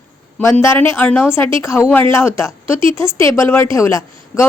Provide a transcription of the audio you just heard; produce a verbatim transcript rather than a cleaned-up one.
मंदारने अर्णवसाठी खाऊ आणला होता, तो तिथंच टेबलवर ठेवला.